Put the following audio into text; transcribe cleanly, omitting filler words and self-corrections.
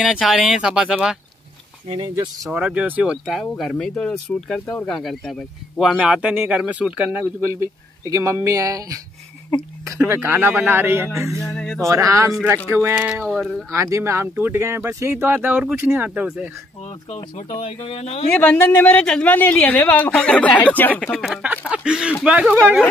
चाह रहे हैं सफा सफा। नहीं, जो सौरभ जोशी होता है वो घर में ही तो शूट करता है और कहाँ करता है भाई। वो हमें आता नहीं घर में शूट करना बिल्कुल भी, लेकिन मम्मी है घर में खाना बना रही है और आम रखे हुए हैं और आंधी में आम टूट गए हैं, बस यही तो आता है और कुछ नहीं आता उसे। और उसका छोटा भाई का क्या नाम? ये बंदर ने मेरा चश्मा ले लिया रे, भागो भागो भागो भागो।